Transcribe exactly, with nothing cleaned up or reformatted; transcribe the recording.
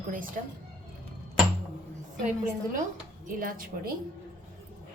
కూడా ఇష్టం. సో ఇప్పుడు ఇందులో ఇలాచి పొడి.